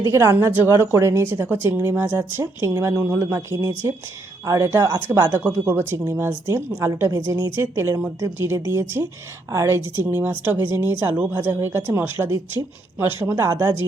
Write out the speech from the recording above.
এদিকে রান্নার জোগাড়ও করে নিয়েছি। দেখো চিংড়ি মাছ আছে, চিংড়ি মাছ নুন হলুদ মাখিয়ে নিয়েছি। আর এটা আজকে বাঁধাকপি করবো চিংড়ি মাছ দিয়ে। আলুটা ভেজে নিয়েছি, তেলের মধ্যে জিরে দিয়েছি। আর এই যে চিংড়ি মাছটাও ভেজে নিয়েছি, আলুও ভাজা হয়ে গেছে। মশলা দিচ্ছি, মশলার মধ্যে আদা, জিরে।